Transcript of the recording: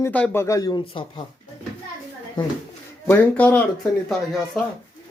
आहे बघा येऊन साफा. भयंकर अडचणीत आहे असा.